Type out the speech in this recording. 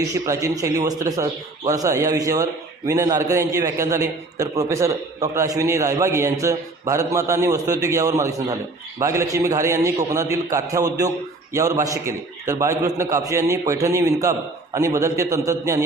दिवशी प्राचीन शैली वस्त्र वारसा या विषयावर विनय नारकर यांचे व्याख्यान झाले, तर प्रोफेसर डॉक्टर अश्विनी रायबागी यांचं भारतमाता आणि वस्त्रोद्योग यावर मार्गदर्शन झालं. भाग्यलक्ष्मी घारे यांनी कोकणातील काथ्या उद्योग यावर भाष्य केले, तर बाळकृष्ण कापशे यांनी पैठणी विणकाम आणि बदलते तंत्रज्ञान.